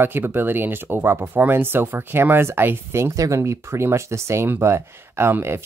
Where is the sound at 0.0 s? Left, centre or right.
Right.